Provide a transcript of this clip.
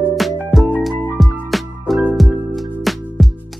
(no speech)